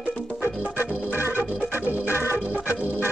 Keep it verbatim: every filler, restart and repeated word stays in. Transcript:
(no speech)